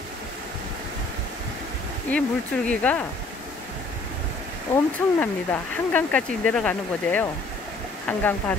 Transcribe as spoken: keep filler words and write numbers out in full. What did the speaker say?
이 물줄기가 엄청납니다. 한강까지 내려가는 거죠. 한강 바로.